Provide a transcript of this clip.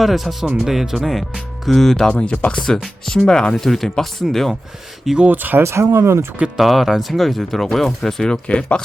신발을 샀었는데 예전에 그 남은 이제 박스, 신발 안에 들어있던 박스인데요. 이거 잘 사용하면 좋겠다라는 생각이 들더라고요. 그래서 이렇게 박스.